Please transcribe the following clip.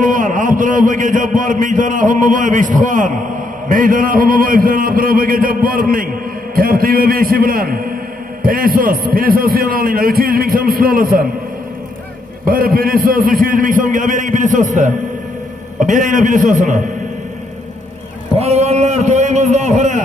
Polvon Abdurauf aka Jabborov, Maydon Ahunboboyev Ishtixon. Maydon Ahunboboyevdan Abdurauf aka Jabborovning Captiva 5 bilan Pilisos yana olinglar. 300 ming so'm ustini olasan. Bir pilisos 300 ming so'mga bering pilisosni. Beringlar pilisosini. Polvonlar, to'yimizni oxiri.